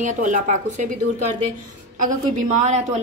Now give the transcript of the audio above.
है तो अल्लाह पाक उसे भी दूर कर दे। अगर कोई बीमार है तो।